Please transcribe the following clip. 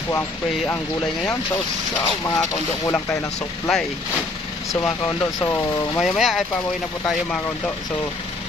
Po ang free ang gulay ngayon. So mga kaundo, kulang tayo ng supply. So mga kaundo, so maya maya ay pauwi na po tayo, mga kaundo. So.